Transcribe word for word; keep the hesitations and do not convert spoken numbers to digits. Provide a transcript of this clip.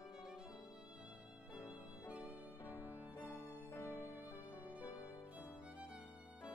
(no speech)